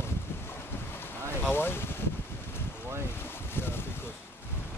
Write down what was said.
Hawaii. Hawaii. Yeah, because.